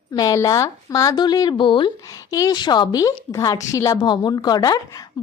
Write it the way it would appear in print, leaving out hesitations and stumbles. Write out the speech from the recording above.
মেলা, মাদলের বোল, এসবই ঘাটশিলা ভ্রমণ করার।